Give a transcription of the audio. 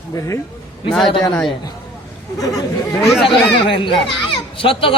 নাই, নাই। মিছা কথা কইবেন না। সত্য।